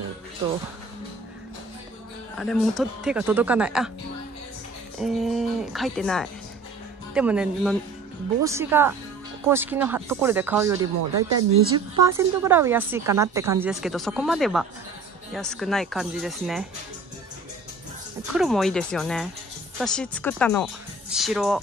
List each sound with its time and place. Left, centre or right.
2.3 s speech: centre
4.9 s a woman's voice: centre
18.3 s speech: centre